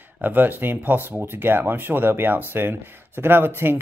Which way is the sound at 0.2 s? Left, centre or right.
Right.